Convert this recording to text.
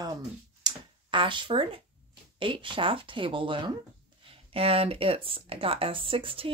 Ashford 8-shaft table loom, and it's got a 16